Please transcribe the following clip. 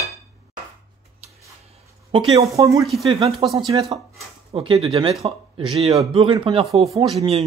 Ok, on prend un moule qui fait 23 cm, ok, de diamètre. J'ai beurré une première fois au fond, j'ai mis.